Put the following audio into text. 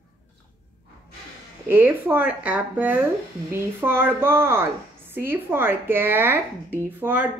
A for apple, B for ball, C for cat, D for